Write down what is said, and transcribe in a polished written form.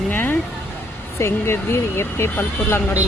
செங்கதிர் இயற்கை பல்பொருள் அங்காடி.